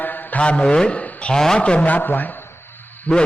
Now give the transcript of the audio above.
ท่านเอ๋ยขอจงรับไว้ ด้วย